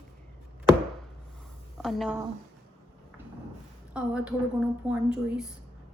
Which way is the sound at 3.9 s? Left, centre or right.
Centre.